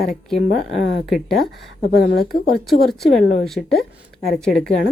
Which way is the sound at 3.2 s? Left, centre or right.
Left.